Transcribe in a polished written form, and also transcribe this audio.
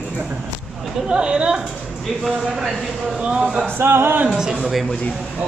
Ito na, ayan na. Mga bagsahan. Send mo kay Mujib.